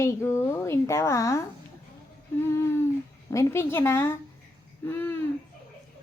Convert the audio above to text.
నీకు వింటావా? వినిపించనా?